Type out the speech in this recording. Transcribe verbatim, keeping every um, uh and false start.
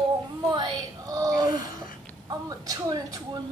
Oh my, oh, I'm gonna turn into a